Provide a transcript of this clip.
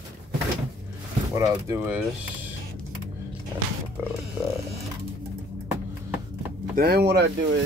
What I'll do is, I put that like that. Then what I do